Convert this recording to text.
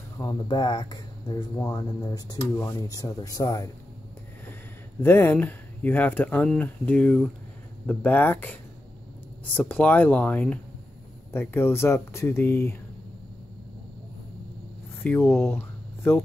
on the back. There's one and there's two on each other side. Then you have to undo the back supply line that goes up to the fuel filter.